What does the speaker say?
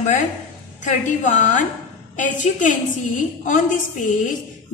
Number 31. As you can see on this page,